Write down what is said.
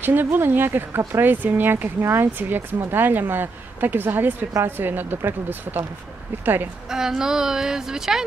Чи не було ніяких капризів, ніяких нюансів, як з моделями, так і взагалі співпрацею, до прикладу, з фотографом? Вікторія. Ну, звичайно.